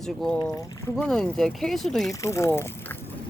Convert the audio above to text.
가지고 그거는 이제 케이스도 이쁘고.